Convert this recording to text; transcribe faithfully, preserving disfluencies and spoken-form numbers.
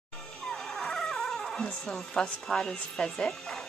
This little fuss pot is Fezzik.